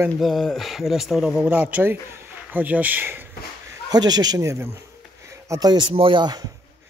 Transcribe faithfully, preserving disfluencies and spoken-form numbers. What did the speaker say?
Będę restaurował raczej, chociaż, chociaż jeszcze nie wiem. A to jest moja.